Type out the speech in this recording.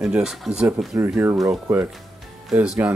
And just zip it through here real quick. It has gone